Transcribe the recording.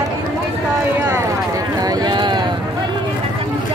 Srikaya.